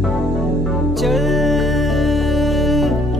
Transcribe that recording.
चल।